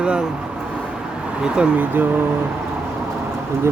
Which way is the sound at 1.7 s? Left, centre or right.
Right.